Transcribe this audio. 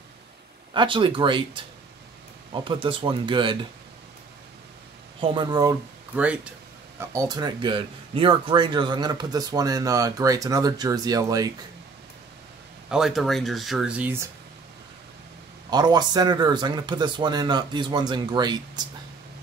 Actually, great. I'll put this one good. Home and road, great. Alternate, good. New York Rangers, I'm going to put this one in great. Another jersey I like. I like the Rangers jerseys. Ottawa Senators, I'm going to put this one in, these ones in great.